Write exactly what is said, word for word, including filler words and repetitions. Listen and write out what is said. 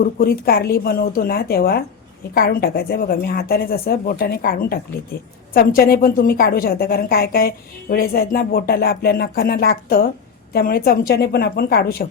कुरकुरीत कारली बनवतो ना तेव्हा हे काढून टाकायचं आहे. बघा, मी हातानेच असं बोटाने काढून टाकले ते. चमच्याने पण तुम्ही काढू शकता, कारण काय काय वेळेस आहेत ना बोटाला आपल्या नखांना लागतं, त्यामुळे चमच्याने पण आपण काढू शकतो.